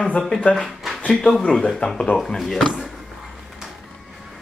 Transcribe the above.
Zapytać, czyj to ogródek tam pod oknem jest.